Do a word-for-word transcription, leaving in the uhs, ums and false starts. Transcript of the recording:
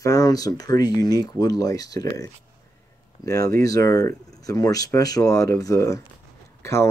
Found some pretty unique woodlice today. Now these are the more special out of the colony.